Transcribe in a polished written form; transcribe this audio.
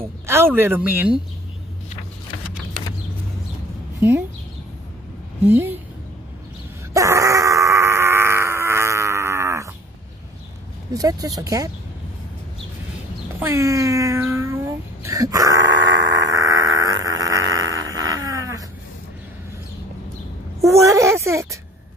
Oh, little man. Hmm? Hmm? Ah! Is that just a cat? Wow. Ah! What is it?